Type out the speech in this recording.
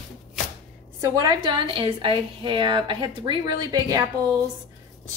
So what I've done is I had 3 really big apples,